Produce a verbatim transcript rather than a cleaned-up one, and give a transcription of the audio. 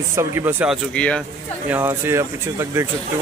सबकी बसें आ चुकी है, यहाँ से आप पीछे तक देख सकते हो।